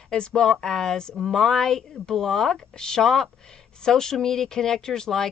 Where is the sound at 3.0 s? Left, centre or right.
Centre.